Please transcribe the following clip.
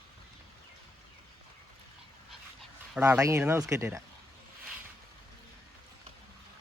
അവിടെ അടങ്ങിയിരുന്ന ബിസ്ക്കറ്റ് തരാം.